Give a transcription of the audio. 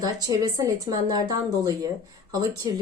Çevresel etmenlerden dolayı hava kirliliği.